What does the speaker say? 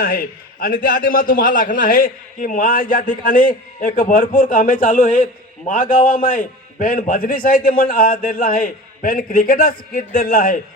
आहे. आणि त्यासाठी मग तुम्हाला लागणार आहे की मा या ठिकाणी एक भरपूर कामे चालू आहे. मा गावामाय बेन भजनी साहित्य मन दिला आहे, बेन क्रिकेटाच किट दिला आहे.